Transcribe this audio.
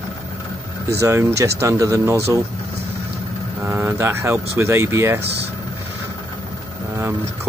zone just under the nozzle. That helps with ABS.